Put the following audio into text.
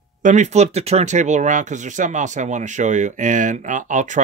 Let me flip the turntable around because there's something else I want to show you, and I'll try.